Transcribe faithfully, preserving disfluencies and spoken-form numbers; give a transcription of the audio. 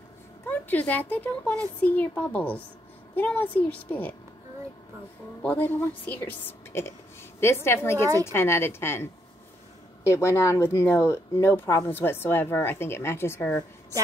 Don't do that. They don't want to see your bubbles. They don't want to see your spit. I like bubbles. Well, they don't want to see your spit. This definitely gets a ten out of ten. It went on with no, no problems whatsoever. I think it matches her.